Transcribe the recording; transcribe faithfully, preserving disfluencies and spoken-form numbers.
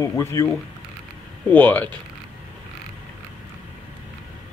With you? What?